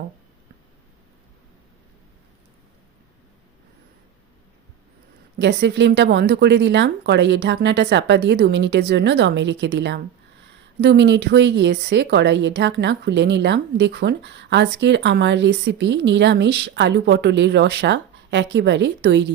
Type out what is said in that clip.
গ্যাসের ফ্লেমটা বন্ধ করে দিলাম। কড়াইয়ের ঢাকনাটা চাপা দিয়ে 2 মিনিটের জন্য দমে রেখে দিলাম। 2 মিনিট হয়ে গিয়েছে, কড়াইয়ের ঢাকনা খুলে নিলাম। দেখুন, আজকের আমার রেসিপি নিরামিষ আলু পটলের রসা একেবারে তৈরি।